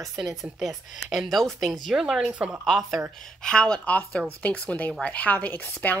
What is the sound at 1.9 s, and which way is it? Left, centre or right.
Speech, centre.